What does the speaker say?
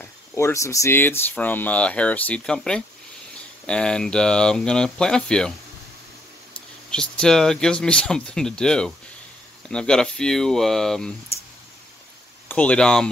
Ordered some seeds from Harris Seed Company, and I'm gonna plant a few. Just gives me something to do. And I've got a few Coulidame